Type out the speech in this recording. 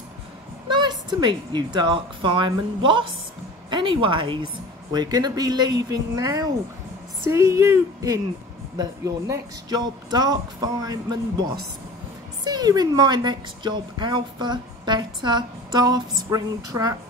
Nice to meet you, Dark Fireman Wasp. Anyways, we're going to be leaving now. See you in your next job, Dark Fireman Wasp. See you in my next job, Alpha, Beta, Darth Springtrap.